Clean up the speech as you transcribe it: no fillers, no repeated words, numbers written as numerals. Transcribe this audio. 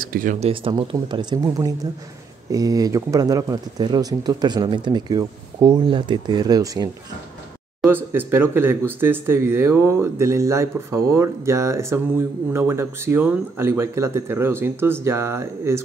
Descripción de esta moto me parece muy bonita. Yo comparándola con la TTR 200, personalmente me quedo con la TTR 200. Espero que les guste este video, denle like por favor, ya esta es una buena opción, al igual que la TTR 200, ya es.